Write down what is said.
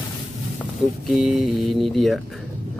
Oke, ini dia.